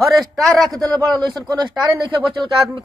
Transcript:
हर star रख देले बड़ा, ऐसन कोनो स्टारे नहीं बचल के आदमी।